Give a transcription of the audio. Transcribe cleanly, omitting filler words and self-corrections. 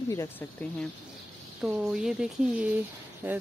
भी रख सकते हैं। तो ये देखिए, ये।